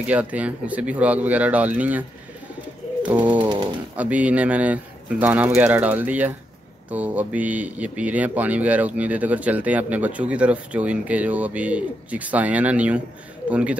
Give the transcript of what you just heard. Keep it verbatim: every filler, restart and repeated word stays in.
के आते हैं, उसे भी खुराक वगैरह डालनी है। तो अभी इन्हें मैंने दाना वगैरह डाल दिया, तो अभी ये पी रहे हैं पानी वगैरह। उतनी देर तक चलते हैं अपने बच्चों की तरफ, जो इनके जो अभी चिक्स आए हैं ना न्यू, तो उनकी।